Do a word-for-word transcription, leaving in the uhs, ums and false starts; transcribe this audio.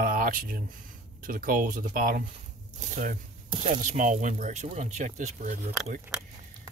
Oxygen to the coals at the bottom. So just have a small windbreak. So we're gonna check this bread real quick.